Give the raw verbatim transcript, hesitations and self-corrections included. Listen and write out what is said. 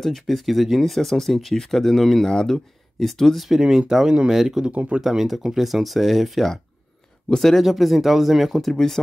De pesquisa de iniciação científica denominado Estudo Experimental e Numérico do Comportamento à Compressão do C R F A. Gostaria de apresentá-los a minha contribuição.